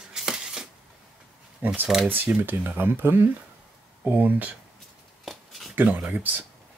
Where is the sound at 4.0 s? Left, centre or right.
Right.